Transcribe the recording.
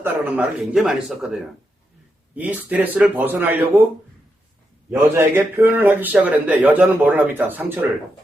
라는 말을 굉장히 많이 썼거든요. 이 스트레스를 벗어나려고 여자에게 표현을 하기 시작을 했는데 여자는 뭐를 합니까? 상처를.